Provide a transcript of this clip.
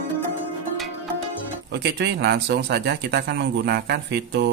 Oke cuy, langsung saja kita akan menggunakan fitur.